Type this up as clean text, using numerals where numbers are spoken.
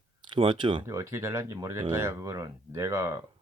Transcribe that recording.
그 맞죠? 근데 어떻게 될란지 모르겠다야 그거는 내가.